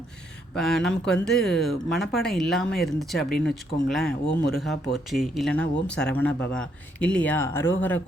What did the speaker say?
நமக்கு வந்து மனப்பாடம் இல்லாமல் இருந்துச்சு அப்படின்னு வச்சுக்கோங்களேன், ஓம் முருகா போற்றி, இல்லைனா ஓம் சரவண பவா, இல்லையா அரோகரா.